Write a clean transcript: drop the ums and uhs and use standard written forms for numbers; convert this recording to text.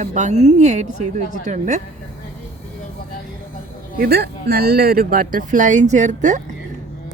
ഭംഗിയായിട്ട് ചെയ്തു വെച്ചിട്ടുണ്ട്. ഇത് നല്ലൊരു ബട്ടർഫ്ലൈയും ചേർത്ത്.